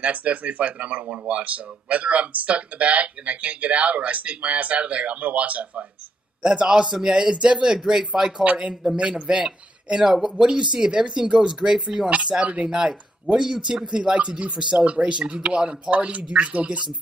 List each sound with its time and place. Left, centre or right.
0.0 s speech: right
6.9 s a man's voice: centre
8.5 s speech: right
10.0 s a man's voice: centre
10.3 s speech: right
12.1 s speech: right
12.7 s speech: centre